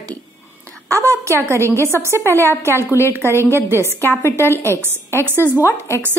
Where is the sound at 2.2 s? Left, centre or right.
Left.